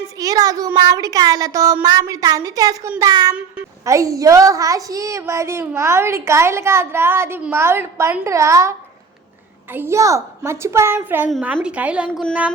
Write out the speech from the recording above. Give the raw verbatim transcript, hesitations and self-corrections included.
ఈరోజు మామిడికాయలతో మామిడి తాంది చేసుకుందాం. అయ్యో హాషి, అది మామిడి కాయలు కాదురా, అది మామిడి పండురా. అయ్యో మర్చిపోయాం ఫ్రెండ్స్, మామిడికాయలు అనుకున్నాం.